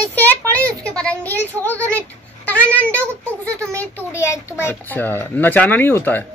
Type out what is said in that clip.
से पड़ी उसके बाद अंगेल छोड़ दो, नहीं तान अंडे को पुक से तुम्हें तोड़ी आई तुम्हें। अच्छा, नचाना नहीं होता है?